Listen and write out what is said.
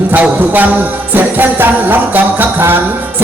เท่าทุกวัน เสียงแคนจันทร์ลำกล่อมขับขาน